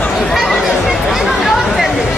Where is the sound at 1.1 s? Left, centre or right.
Centre.